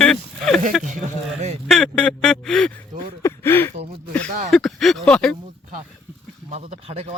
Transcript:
কি কথা জানে? তোর তরমুজ বেটা, তরমুজ খা, মাথাতে ফাটে।